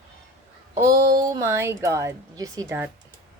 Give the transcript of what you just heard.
Oh my God. You see that?